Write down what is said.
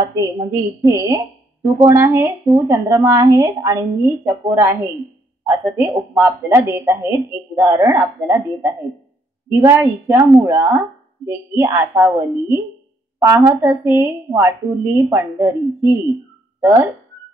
ते म्हणजे इथे तू कोण आहे? तू चंद्रमा आहेस आणि मी चकोर आहे, असं ते उपमा आपल्याला देत आहेत, एक उदाहरण आपल्याला देत आहेत. दिवाळीच्या मुळा लेकी आसावली, पाहतसे वाटुली पंढरीची. तर.